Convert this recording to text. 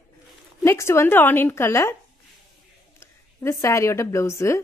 Next வந்து onion colour. இது சாரியோட பிளவுஸு.